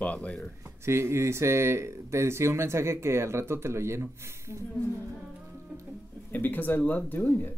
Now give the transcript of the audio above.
Spot later. Sí, y dice, te decía un mensaje que al rato te lo lleno. And because I love doing it.